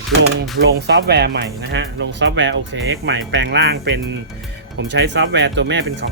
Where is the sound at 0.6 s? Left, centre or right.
Right.